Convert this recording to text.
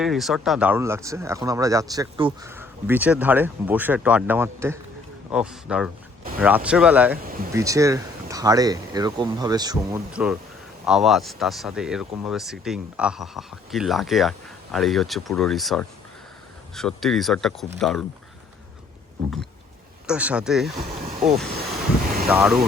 এই রিসর্টটা দারুণ লাগছে। এখন আমরা যাচ্ছি একটু বিচের ধারে বসে একটু আড্ডা মারতে। ওফ দারুণ। রাত্রেবেলায় বিচের ধারে এরকমভাবে সমুদ্র আওয়াজ, তার সাথে এরকমভাবে সিটিং, আহা হা হা কি লাগে। আর আর এই হচ্ছে পুরো রিসর্ট। সত্যি রিসর্টটা খুব দারুণ। তার সাথে ওফ দারুণ।